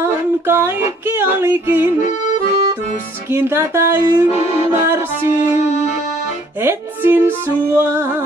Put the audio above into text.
Kaikki olikin, tuskin tätä ymmärsin. Etsin sua.